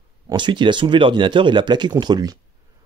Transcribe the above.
Ensuite, il a soulevé l'ordinateur et l'a plaqué contre lui.